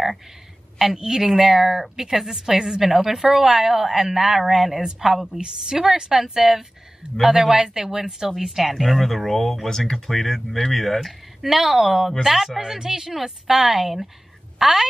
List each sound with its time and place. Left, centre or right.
0.9 s a woman's voice: right
1.2 s a woman's voice: centre
9.7 s speech: centre
11.4 s a woman's voice: centre
12.2 s speech: centre
12.6 s a woman's voice: centre